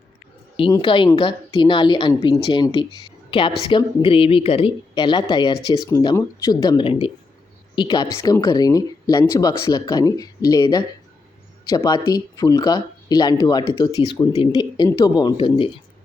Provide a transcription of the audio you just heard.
ఇంకా ఇంకా తినాలి అనిపించేంటి capsicum gravy curry ఎలా తయారు చేసుకుందామో చూద్దాం రండి. ఈ క్యాప్సికమ్ కర్రీని లంచ్ బాక్స్లకు కానీ లేదా చపాతీ, ఫుల్కా ఇలాంటి వాటితో తీసుకుని తింటే ఎంతో బాగుంటుంది.